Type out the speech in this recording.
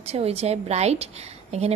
ওই যে ব্রাইড এখানে।